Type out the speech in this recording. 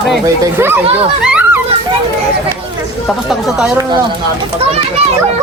Okay, thank you, thank you. Tapos na tayo ron, ano?